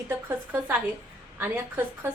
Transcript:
इथं खसखस आहे आणि या खसखस.